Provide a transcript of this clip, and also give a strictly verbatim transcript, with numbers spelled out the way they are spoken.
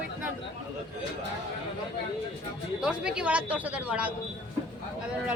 ತೋರ್ಸ್ಬೇಕಿ ಒಳಗ್ ತೋರ್ಸದ ಒಳಗ.